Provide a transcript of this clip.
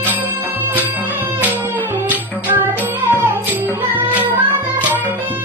कधी येशील माझ्या भेटी.